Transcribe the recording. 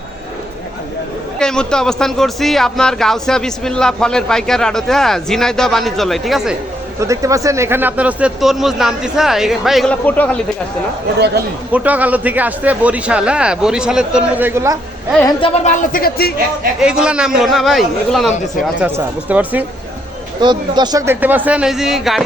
এই মুহূর্তে অবস্থান করছি আপনার গাউসিয়া বিসমিল্লাহ ফলের পাইকার আড়তে, হ্যাঁ, ঝিনাইদহ বাণিজ্যালয়, ঠিক আছে। তো দেখতে পাচ্ছেন এখানে আপনার হচ্ছে তরমুজ নামতেছে, হ্যাঁ, ভাই এগুলা পটুয়াখালী থেকে আসছে না? পটুয়াখালী। পটুয়াখালী থেকে আসছে, বরিশাল, হ্যাঁ, বরিশালের তরমুজ এগুলা। এই হেনতে আবার বাংলা থেকে এইগুলা নামলো না ভাই, এগুলা নামতেছে। আচ্ছা আচ্ছা, বুঝতে পারছি। তো দর্শক দেখতে পাচ্ছেন এই যে গাড়ি।